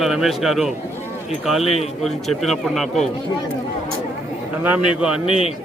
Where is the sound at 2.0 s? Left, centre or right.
Centre.